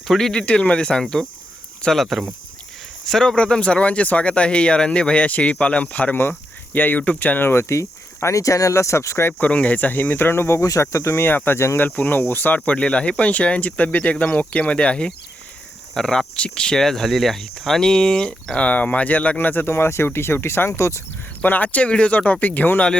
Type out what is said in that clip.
थोडी डिटेलमध्ये सांगतो. चला तर मग, सर्वप्रथम सर्वांचे स्वागत आहे या रंदे भैया शेळीपालन फार्म या यूट्यूब चॅनलवरती आणि चॅनलला सबस्क्राईब करून घ्यायचं आहे. मित्रांनो, बघू शकता तुम्ही, आता जंगल पूर्ण ओसाड पडलेलं आहे, पण शेळ्यांची तब्येत एकदम ओकेमध्ये आहे. रापचिक शेळ्या झालेल्या आहेत. आणि माझ्या लग्नाचं तुम्हाला शेवटी शेवटी सांगतोच, पण आजच्या व्हिडिओचा टॉपिक घेऊन आलेलो.